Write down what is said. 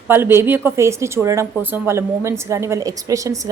వాళ్ళు బేబీ యొక్క ఫేస్ని చూడడం కోసం వాళ్ళ మూమెంట్స్ కానీ వాళ్ళ ఎక్స్ప్రెషన్స్.